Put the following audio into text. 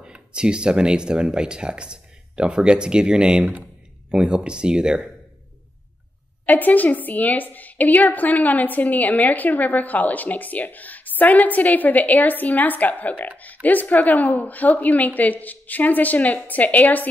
2787 by text. Don't forget to give your name, and we hope to see you there. Attention seniors, if you are planning on attending American River College next year, sign up today for the ARC Mascot Program. This program will help you make the transition to ARC.